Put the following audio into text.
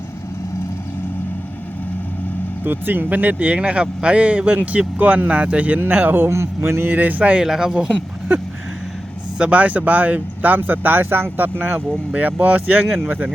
ตูดซิ่งเพิ่นเฮ็ดเองนะครับไปเบิ่งคลิปก่อนน่าจะเห็นนะครับผมมื้อนี้ได้ใส่แล้วครับผม สบายสบายตามสไตล์สร้างตัดนะครับผมแบบบ่เสียเงินว่าซั่น